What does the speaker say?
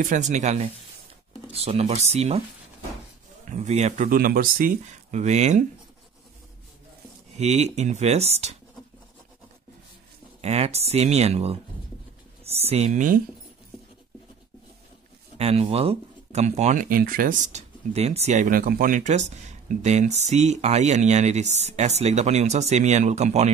Difference निकाल्ने। So number C मा we have to do number C, when he invest at semi annual compound interest, then CI भनेको compound interest, then CI अनि यहाँनिर S लेख्दा पनि हुन्छ, semi annual compound.